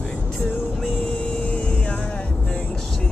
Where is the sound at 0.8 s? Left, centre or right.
Centre.